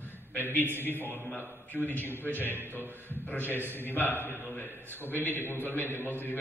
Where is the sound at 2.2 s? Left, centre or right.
Left.